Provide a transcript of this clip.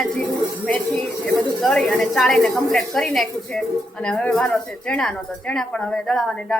જીરું, મેથી એ બધું દળી અને ચાળીને કમ્પ્લીટ કરી નાખ્યું છે. અને હવે વારો છે ચણાનો, તો ચણા પણ હવે દળાવવાની.